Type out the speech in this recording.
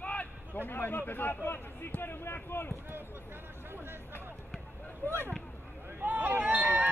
Tomi, mai în interior. Zic că rămâi acolo!